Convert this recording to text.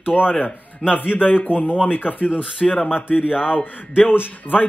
Vitória na vida econômica, financeira, material. Deus vai